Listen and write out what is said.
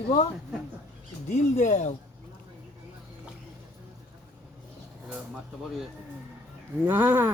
দিল দেও। মাছটা বড় হয়েছে। না।